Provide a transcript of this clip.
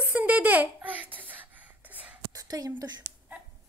Mısın dede? Tutayım dur.